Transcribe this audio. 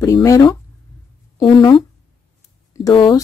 Primero, 1, 2,